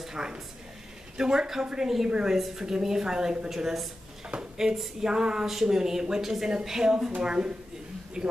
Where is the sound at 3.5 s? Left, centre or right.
Centre.